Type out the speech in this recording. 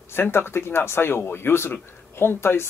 選択的な作用を有する本態。